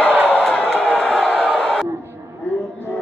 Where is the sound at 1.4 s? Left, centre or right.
Centre.